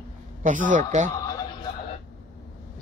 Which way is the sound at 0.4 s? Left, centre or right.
Right.